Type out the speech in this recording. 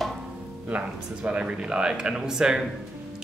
lamps as well I really like. And also,